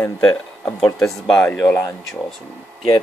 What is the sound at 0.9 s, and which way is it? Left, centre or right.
Speech, centre.